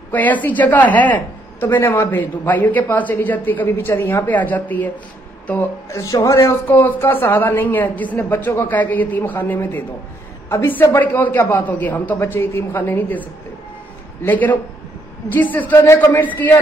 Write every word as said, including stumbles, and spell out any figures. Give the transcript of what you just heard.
कोई ऐसी जगह है तो मैंने वहां भेज दूं। भाइयों के पास चली जाती है, कभी बेचारी यहाँ पे आ जाती है। तो शोहर है उसको उसका सहारा नहीं है, जिसने बच्चों को कहा कि यतीम खाने में दे दो। अब इससे बढ़ के और क्या बात होगी, हम तो बच्चे यतीम खाने नहीं दे सकते। लेकिन जिस सिस्टर ने कमेंट्स किया।